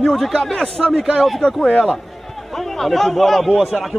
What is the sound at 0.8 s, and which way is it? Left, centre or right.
A man's voice, centre.